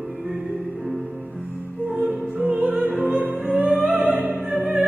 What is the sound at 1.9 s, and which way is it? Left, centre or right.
Music, centre.